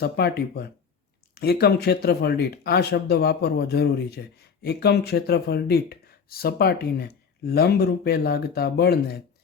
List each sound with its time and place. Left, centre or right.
0.0 s speech: left